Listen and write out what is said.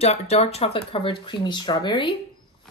Dark chocolate covered creamy strawberry.